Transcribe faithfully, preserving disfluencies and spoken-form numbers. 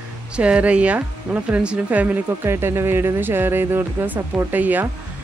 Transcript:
Share ചെയ്യുക. നിങ്ങളെ ഫ്രണ്ട്സിനും ഫാമിലിക്കൊക്കെ ആയിട്ട് എന്റെ വീഡിയോ ഒന്ന് ഷെയർ ചെയ്ത് കൊടുക്കുക, സപ്പോർട്ട് ചെയ്യുക.